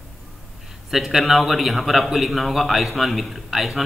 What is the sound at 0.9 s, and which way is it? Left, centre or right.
A man's voice, centre.